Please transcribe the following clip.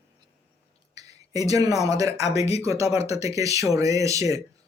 এই জন্য আমাদের আবেগী কথাবার্তা থেকে সরে এসে।